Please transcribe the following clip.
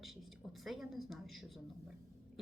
6. Оце я не знаю, що за номер.